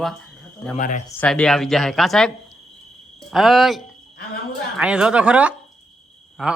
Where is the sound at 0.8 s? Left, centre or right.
Left.